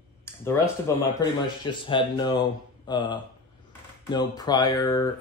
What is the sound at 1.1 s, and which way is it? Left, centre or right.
Speech, centre.